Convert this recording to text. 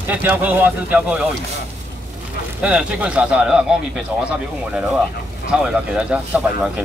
这雕刻花枝，雕刻鱿鱼。这个水滚沙沙的啊，五米白醋，三米稳稳的落啊，草会共起来遮，300万。